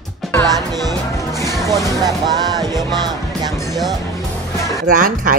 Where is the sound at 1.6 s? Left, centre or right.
Centre.